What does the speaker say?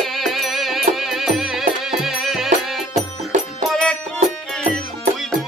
ওরে কোকিল।